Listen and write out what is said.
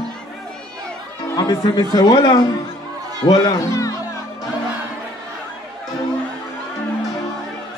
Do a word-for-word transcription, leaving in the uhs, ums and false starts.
I me say, me say, hold on, hold on.